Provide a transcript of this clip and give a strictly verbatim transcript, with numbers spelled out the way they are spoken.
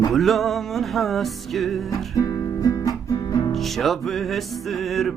Gula min hez kir, çavê hêstir.